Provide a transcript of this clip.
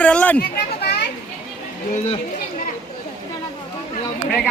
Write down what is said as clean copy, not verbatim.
Rail line.